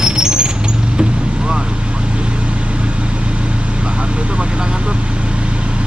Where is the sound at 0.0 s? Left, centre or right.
Centre.